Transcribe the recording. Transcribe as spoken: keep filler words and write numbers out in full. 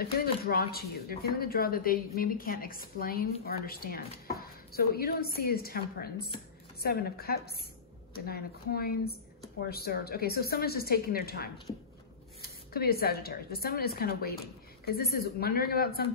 They're feeling a draw to you. They're feeling a draw that they maybe can't explain or understand. So what you don't see is Temperance, Seven of Cups, the Nine of Coins, Four of Swords. Okay, so someone's just taking their time. Could be a Sagittarius, but someone is kind of waiting because this is wondering about something.